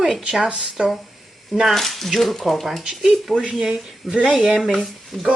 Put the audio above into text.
Ciasto nadziurkować i później wlejemy.